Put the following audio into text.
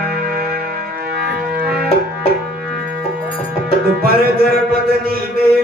तो पर घर पत्नी।